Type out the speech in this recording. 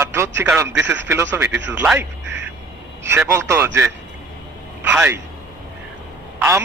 বাধ্য হচ্ছি, কারণ this is philosophy, this is life. সে বলতো যে ভাই।